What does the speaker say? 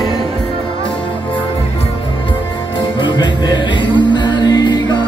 Wenn der immer